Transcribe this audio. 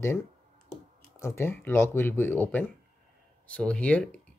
Then okay, lock will be open. So here